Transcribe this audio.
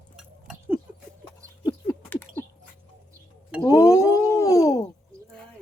โอ้